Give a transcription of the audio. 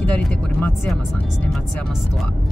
左手これ松山さんですね。松山ストア。